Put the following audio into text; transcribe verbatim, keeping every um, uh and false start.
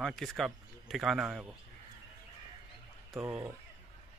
किसका ठिकाना है वो। तो।